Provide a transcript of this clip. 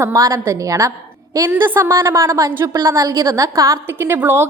സമ്മാനം തന്നെയാണ്. എന്ത് സമ്മാനമാണ് മഞ്ജു പിള്ള നൽകിയതെന്ന് കാർത്തിക്കിന്റെ വ്ളോഗ്.